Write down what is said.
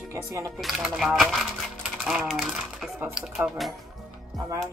You can see in the picture on the bottom, it's supposed to cover around.